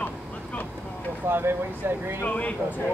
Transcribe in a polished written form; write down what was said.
Let's go. Go 5-8, what do you say, Greeny? Go.